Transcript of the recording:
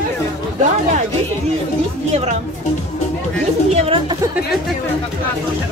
Да, 10 евро. 10 евро.